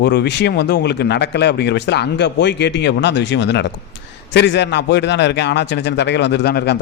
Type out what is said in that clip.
ஒரு விஷயம் வந்து உங்களுக்கு நடக்கலை அப்படிங்கிற பட்சத்தில் அங்கே போய் கேட்டிங்க அப்படின்னா அந்த விஷயம் வந்து நடக்கும். சரி சார், நான் போயிட்டு தானே இருக்கேன், ஆனால் சின்ன சின்ன தடைகள் வந்துட்டு தானே இருக்கேன்.